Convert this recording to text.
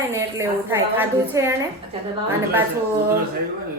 ને એટલે એવું થાય. ખાધું છે એને અને પાછું. ઉધરસ આવી હોય ને.